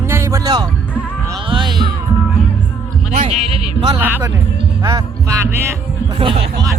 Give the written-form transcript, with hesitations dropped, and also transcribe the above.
ใหญ่เบิดแล้ว เอ้ย มันได้ไงได้ดิ นอนหลับตัวนี่ฮะ ฝากเนี่ยอย่าไปฟอด